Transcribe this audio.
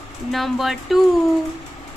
Number 2.